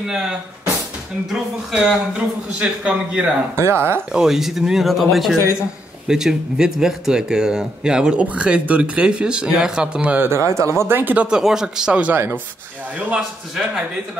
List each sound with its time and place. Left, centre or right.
0.0 s speech: centre
3.5 s speech: right
4.1 s speech: centre
10.0 s speech: right
10.3 s speech: right
10.8 s speech: right
11.2 s speech: centre